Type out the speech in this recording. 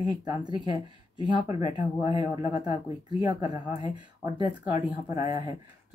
एक तांत्रिक है जो यहाँ पर बैठा हुआ है और लगातार कोई क्रिया कर रहा है और डेथ कार्ड यहाँ पर आया है। तो।